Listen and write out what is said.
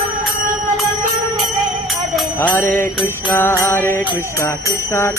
Hare Krishna, Hare Krishna, Krishna.